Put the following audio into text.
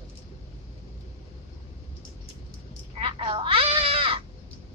Uh-oh. Ah!